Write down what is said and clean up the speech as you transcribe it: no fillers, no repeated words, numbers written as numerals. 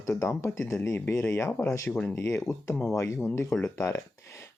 ಮತ್ತು ದಾಂಪತ್ಯದಲ್ಲಿ ಬೇರೆ ಯಾವ ರಾಶಿಗಳೊಂದಿಗೆ ಉತ್ತಮವಾಗಿ ಹೊಂದಿಕೊಳ್ಳುತ್ತಾರೆ?